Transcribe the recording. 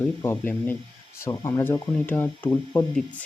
Problem নেই। So আমরা যখন এটা টুলপথ দিচ্ছি।